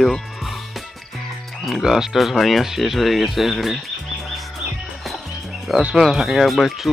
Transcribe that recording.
গাছটা ভাঙা শেষ হয়ে গেছে এখানে, গাছপালা ভাঙা একবার।